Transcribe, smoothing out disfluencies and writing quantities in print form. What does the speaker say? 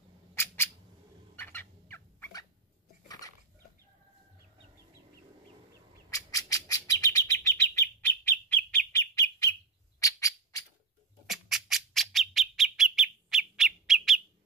(no speech)